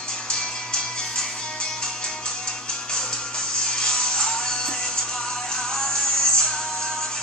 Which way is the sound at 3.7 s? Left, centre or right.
Centre.